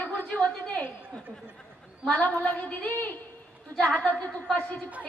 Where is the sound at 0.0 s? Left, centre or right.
Left.